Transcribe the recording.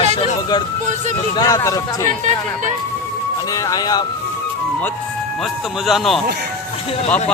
આશ્રમ બગદાણા તરફથી. અને અહીંયા મસ્ત મજાનો બાપા.